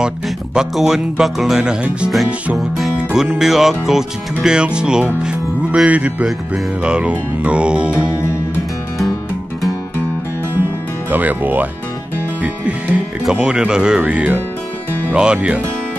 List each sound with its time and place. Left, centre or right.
0.6 s speech: centre
3.0 s music: centre
11.1 s speech: right
13.2 s music: centre